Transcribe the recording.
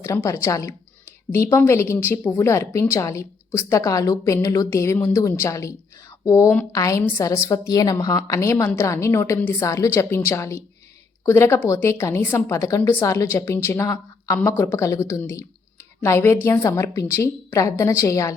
వస్త్రం పరచాలి. దీపం వెలిగించి పువ్వులు అర్పించాలి. పుస్తకాలు, పెన్నులు దేవి ముందు ఉంచాలి. ఓం ఐం సరస్వత్యై నమః అనే మంత్రాన్ని 108 సార్లు జపించాలి. కుదరకపోతే కనీసం 11 సార్లు జపించినా అమ్మ కృప కలుగుతుంది. నైవేద్యం సమర్పించి ప్రార్థన చేయాలి.